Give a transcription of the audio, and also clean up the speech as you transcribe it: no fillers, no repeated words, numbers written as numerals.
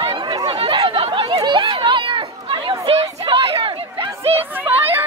Ceasefire! Ceasefire! Ceasefire!